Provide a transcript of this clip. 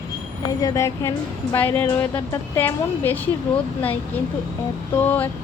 এই যে দেখেন বাইরের ওয়েদারটা তেমন বেশি রোদ নাই, কিন্তু এত।